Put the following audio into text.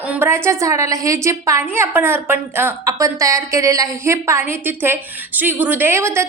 उंबराच्या झाडाला हे जे पाणी आपण तयार केलेलं आहे, हे पाणी तिथे श्री गुरुदेव.